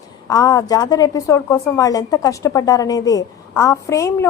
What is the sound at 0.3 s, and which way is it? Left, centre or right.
A woman's voice, centre.